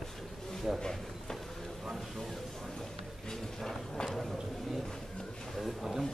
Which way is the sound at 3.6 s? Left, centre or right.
Centre.